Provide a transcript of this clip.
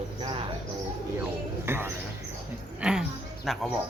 ก้าโตเกียวก็อะไรนะ น่ะเขาบอก